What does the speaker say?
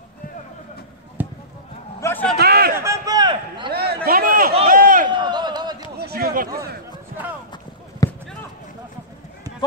Двама!